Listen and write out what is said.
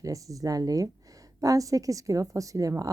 Sizlerleyim. Ben 8 kilo fasulyemi